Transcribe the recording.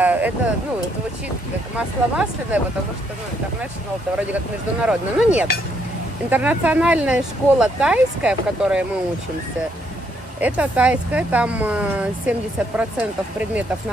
Это, ну, звучит как масло масляное, потому что, ну, international это вроде как международное, но нет. Интернациональная школа тайская, в которой мы учимся, это тайская, там 70% предметов на